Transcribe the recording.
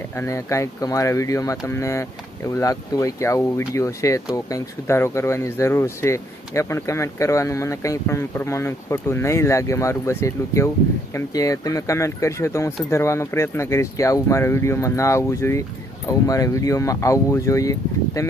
અને કાંઈક મારા વિડીયોમાં તમને એવું લાગતું હોય કે આવું વિડીયો છે તો કંઈક સુધારો કરવાની જરૂર છે, એ પણ કમેન્ટ કરવાનું મને કંઈ પણ પ્રમાણનું ખોટું નહીં લાગે. મારું બસ એટલું કહેવું, કેમ કે તમે કમેન્ટ કરશો તો હું સુધારવાનો પ્રયત્ન કરીશ કે આવું મારા વિડીયોમાં ના આવવું જોઈએ, આવું મારા વિડીયોમાં આવવું જોઈએ. તમે.